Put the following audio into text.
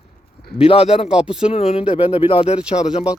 Biladerin kapısının önünde. Ben de biladeri çağıracağım. Bak.